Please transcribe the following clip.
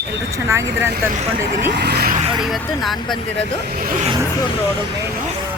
ಎಲ್ಲರೂ ಚೆನ್ನಾಗಿದ್ರೆ ಅಂತ ಅಂದ್ಕೊಂಡಿದ್ದೀನಿ. ನೋಡಿ, ಇವತ್ತು ನಾನು ಬಂದಿರೋದು ಇದು ಹುಣಸೂರು ರೋಡು ಮೇನು.